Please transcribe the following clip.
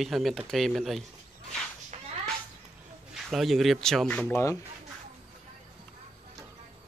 ហើយមានតាកេមានអីឥឡូវយើងរៀបចំដំឡើង។